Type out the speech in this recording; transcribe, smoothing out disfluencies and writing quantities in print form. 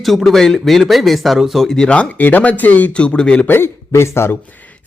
చూపుడు వేలుపై వేస్తారు. సో ఇది రాంగ్, ఎడమ చేయి చూపుడు వేలుపై వేస్తారు.